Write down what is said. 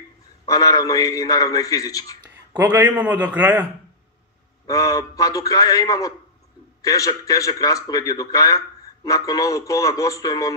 pa naravno i fizički. Koga imamo do kraja? Pa do kraja imamo težak raspored je do kraja. Nakon ovog kola gostujemo.